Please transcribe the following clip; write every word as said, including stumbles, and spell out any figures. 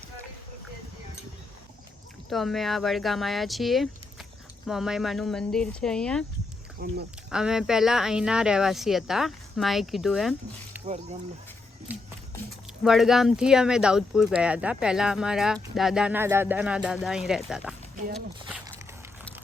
તો અમે આ વડગામ આવ્યા છીએ. મોમાઈમાનું મંદિર છે અહીંયા. અમે પહેલાં અહીંના રહેવાસી હતા, માએ કીધું એમ. વડગામથી અમે દાઉદપુર ગયા હતા. પહેલાં અમારા દાદાના દાદાના દાદા અહીં રહેતા હતા.